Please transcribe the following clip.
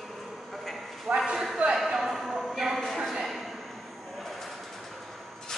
Okay. Watch your foot. Don't turn it.